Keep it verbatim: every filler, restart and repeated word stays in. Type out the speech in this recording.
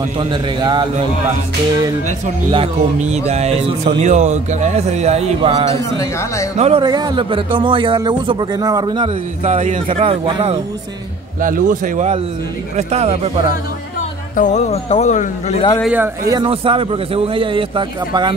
Montón de regalos, el pastel, El sonido, la comida, el, el sonido, sonido, ese de ahí va. No lo regalo, pero de todos modos hay que darle uso porque no va a arruinar, está ahí encerrado, guardado. La luz igual, prestada pues para todo, todo. En realidad ella, ella no sabe porque según ella, ella está pagando.